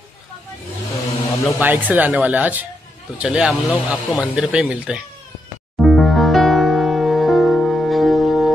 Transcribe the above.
तो हम लोग बाइक से जाने वाले हैं आज। तो चलिए हम लोग आपको मंदिर पे ही मिलते हैं।